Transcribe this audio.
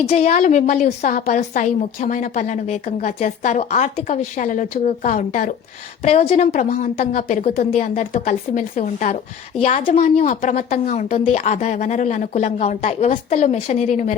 విజయాలు మిమ్మల్ని ఉత్సాహపరుస్తాయి. ముఖ్యమైన పనులను వేగంగా చేస్తారు. ఆర్థిక విషయాలలో చురుకుగా ఉంటారు. ప్రయోజనం ప్రభావవంతంగా పెరుగుతుంది. అందరితో కలిసిమెలిసి ఉంటారు. యాజమాన్యం అప్రమత్తంగా ఉంటుంది. ఆదాయ వనరులు అనుకూలంగా ఉంటాయి. వ్యవస్థలు మెషినరీని.